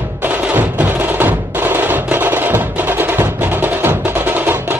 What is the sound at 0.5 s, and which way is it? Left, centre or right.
Music, right.